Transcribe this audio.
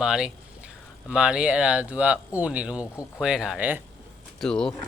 မာလေးအဲ့ဒါ သူကဥနေလို့ခုခွဲထားတယ်သူ့ကို။